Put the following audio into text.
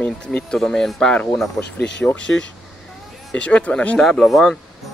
Mint mit tudom én, pár hónapos friss jogsis, és 50-es tábla van.